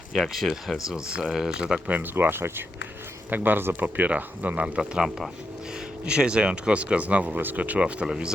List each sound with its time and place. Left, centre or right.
0.1 s speech: centre
0.5 s speech: centre
1.9 s speech: right
4.8 s speech: centre